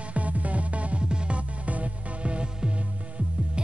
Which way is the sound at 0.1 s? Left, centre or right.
Right.